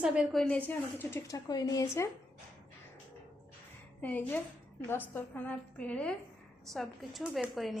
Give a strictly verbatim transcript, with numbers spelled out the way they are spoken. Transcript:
বের করে নিয়েছে, অনেক কিছু ঠিকঠাক করে নিয়েছে। এই যে দস্তরখানা পেড়ে সব কিছু বের করে নিয়েছে।